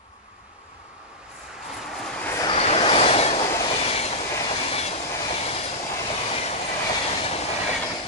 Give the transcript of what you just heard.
(no speech)